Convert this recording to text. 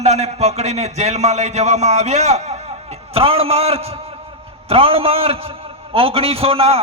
મુંડાને પકડીને જેલમાં લઈ જવામાં આવ્યા. 3 માર્ચ 1900 ના.